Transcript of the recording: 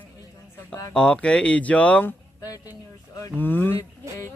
Ijong sa vlog. Okay, Ijong. 13 years old, grade 8.